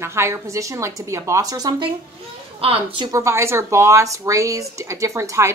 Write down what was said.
A higher position, like to be a boss or something. Supervisor, boss, raised, a different title.